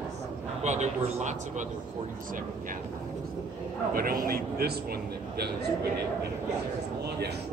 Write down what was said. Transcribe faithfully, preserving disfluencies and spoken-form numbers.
Well, there were lots of other forty-seven Cadillacs, but only this one that does what it does. Yeah.